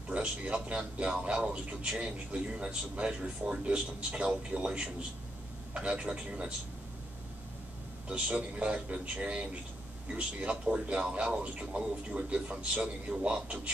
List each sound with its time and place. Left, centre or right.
0.1 s speech: right
8.1 s speech: right